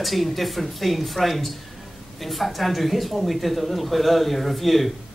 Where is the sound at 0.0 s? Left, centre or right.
Centre.